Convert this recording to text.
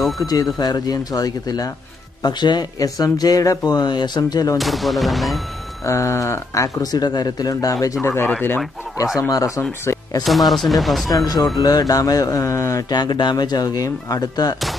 Lock ചെയ്ത് fire ചെയ്യാൻ സാധിക്കത്തില്ല. പക്ഷേ SMJ launcher പോലെ തന്നെ ആക്യുറസിയുടെ കാര്യത്തിലും ഡാമേജിന്റെ കാര്യത്തിലും SMRSന്റെ ഫസ്റ്റ് രണ്ട് ഷോട്ടിൽ ടാങ്ക് ഡാമേജ് ആവുകയും അടുത്ത